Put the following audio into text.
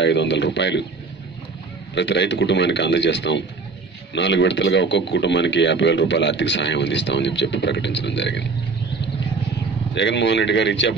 500 రూపాయలు ప్రతి రైతు కుటుంబానికి అందజేస్తాం. 4 విడతలుగా ఒక్కొక్క కుటుంబానికి 50,000 రూపాయల ఆర్థిక సహాయం అందిస్తామని చెప్పి ప్రకటించడం జరిగింది. జగన్మోహన్ రెడ్డి గారు ఇచ్చే